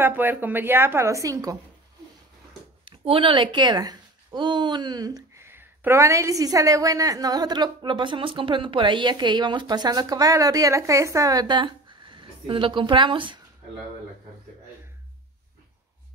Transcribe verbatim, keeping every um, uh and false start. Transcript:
Va a poder comer ya para los cinco. Uno le queda. Un... Pero Neily, si sale buena. Nosotros lo, lo pasamos comprando por ahí, ya que íbamos pasando. Acá va a la orilla de la calle está, ¿verdad? Sí. Donde lo compramos. Al lado de la carretera. Ay.